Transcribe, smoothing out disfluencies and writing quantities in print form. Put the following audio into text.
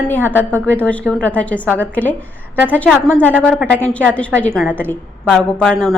हातात भगवे ध्वज घेऊन रथाचे स्वागत केले. रथाचे आगमन झाल्यावर फटाक्यांची आतिषबाजी करण्यात आली. बाळगोपाळ.